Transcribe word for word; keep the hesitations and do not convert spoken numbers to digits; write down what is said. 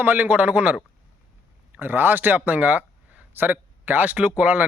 మళ్ళీ ఇంకోటి అనుకున్నారు, రాష్ట్ర వ్యాప్తంగా సరే క్యాస్ట్లు కులాలు.